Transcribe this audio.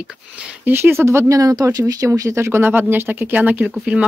Jeśli jest odwodniony, no to oczywiście musicie też go nawadniać, tak jak ja na kilku filmach.